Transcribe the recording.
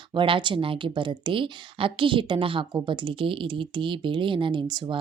ವಡ ಚೆನ್ನಾಗಿ ಬರುತ್ತೆ. ಅಕ್ಕಿ ಹಿಟ್ಟನ್ನು ಹಾಕೋ ಬದಲಿಗೆ ಈ ರೀತಿ ಬೇಳೆಯನ್ನು ನೆನೆಸುವಾಗ.